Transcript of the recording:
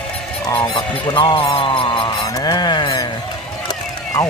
อ๋อกับอีกัวน่าแน่ เอา